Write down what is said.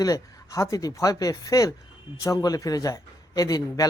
দিলে হাতিটি ভয় পেয়ে ফের জঙ্গলে ফিরে যায়। এদিন বেলা।